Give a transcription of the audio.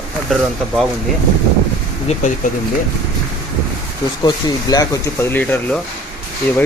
Order అంతా బాగుంది. ఇది 10 10 ఉంది, చూసుకోవచ్చు. ఈ బ్లాక్ వచ్చి 10 లీటర్లు, ఈ వైట్.